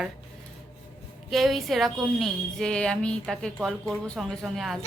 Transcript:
কেউই সেরকম নেই যে আমি তাকে কল করব সঙ্গে সঙ্গে আসবে।